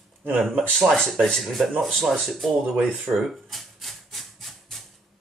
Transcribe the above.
I'm going to slice it basically, but not slice it all the way through.